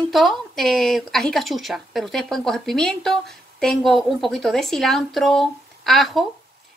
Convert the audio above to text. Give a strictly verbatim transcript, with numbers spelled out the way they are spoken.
Eh, ají cachucha, pero ustedes pueden coger pimiento. Tengo un poquito de cilantro, ajo.